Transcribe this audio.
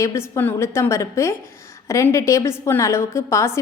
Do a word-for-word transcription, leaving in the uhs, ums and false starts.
Table spoon உளுத்தம்பருப்பு, ரெண்டு table spoon அளவுக்கு பாசி.